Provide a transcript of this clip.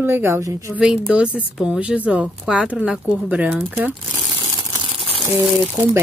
Legal, gente. Vem 12 esponjas, ó, 4 na cor branca, com